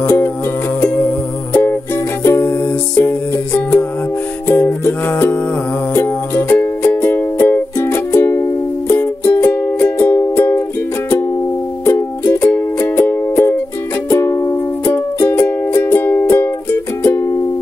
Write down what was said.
This is not enough.